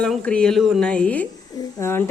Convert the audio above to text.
క్రియలు ఉన్నాయి. అంటే.